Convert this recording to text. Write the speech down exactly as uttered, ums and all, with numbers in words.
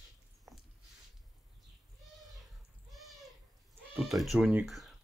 Tutaj czujnik.